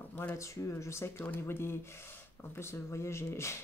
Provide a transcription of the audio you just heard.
Moi là-dessus, je sais qu'au niveau des... En plus, vous voyez, j'ai.